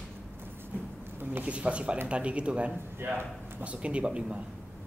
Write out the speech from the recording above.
Memiliki sifat-sifat yang tadi gitu kan? Ya. Masukin di bab 5.